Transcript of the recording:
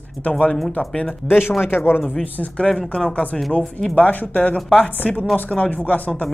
Então vale muito a pena. Deixa um like agora no vídeo, se inscreve no canal caso seja novo e baixa o Telegram, participa do nosso canal de divulgação também.